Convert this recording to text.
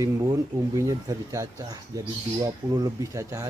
Rimbun, umbinya bisa dicacah jadi 20 lebih cacahan.